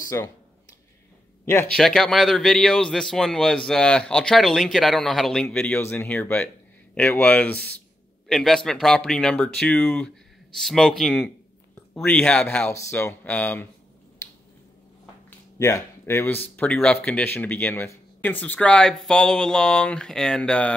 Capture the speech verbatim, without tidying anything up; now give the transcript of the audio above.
So yeah, check out my other videos. This one was, uh, I'll try to link it. I don't know how to link videos in here, but it was investment property number two, smoking rehab house. So, um, yeah, it was pretty rough condition to begin with. You can subscribe, follow along, and, uh,